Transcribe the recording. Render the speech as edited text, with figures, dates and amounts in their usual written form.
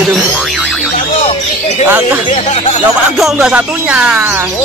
Nggak Bagong dua satunya.